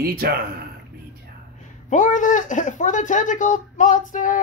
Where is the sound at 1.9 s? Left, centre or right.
Left.